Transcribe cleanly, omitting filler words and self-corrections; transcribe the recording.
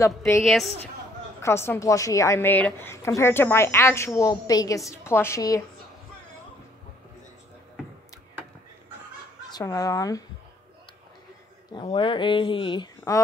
The biggest custom plushie I made compared to my actual biggest plushie. Let's turn that on. Now where is he?